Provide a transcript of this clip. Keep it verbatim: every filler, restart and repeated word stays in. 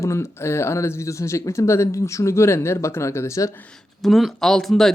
Bunun e, analiz videosunu çekmiştim. Zaten dün şunu görenler, bakın arkadaşlar, bunun altındaydı.